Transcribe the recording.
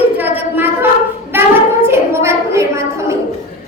যোগাযোগ মাধ্যম ব্যবহার করছে মোবাইল ফোনের মাধ্যমে।